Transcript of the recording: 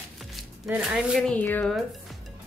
Then I'm gonna use